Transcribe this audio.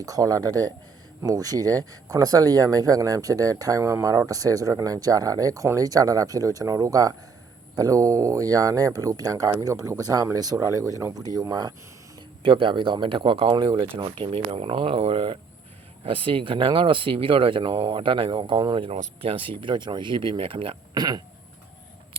ခေါ်လာတတ်တဲ့မူရှိတယ်84ရက်မိဖက်ကနန်ဖြစ်တဲ့ထိုင်ဝမ်မှာတော့10ဆိုတဲ့ဂဏန်းကျထားတယ်ခွန်လေးကျထားတာဖြစ်လို့ကျွန်တော်တို့ကဘလို့ရာနဲ့ဘလို့ပြန်ကင်ပြီးတော့ဘလို့ကစားမလဲဆိုတာလေးကိုကျွန်တော်ဗီဒီယိုမှာပြောပြပေးတော့မယ်။တစ်ခွက်ကောင်းလေးကိုလည်းကျွန်တော်တင်ပေးမယ်ပေါ့နော်။ဟိုအစီဂဏန်းကတော့စီပြီးတော့ကျွန်တော်အတတ်နိုင်ဆုံးအကောင်းဆုံးတော့ကျွန်တော်ပြန်စီပြီးတော့ကျွန်တော်ရေးပေးမယ်ခင်ဗျ။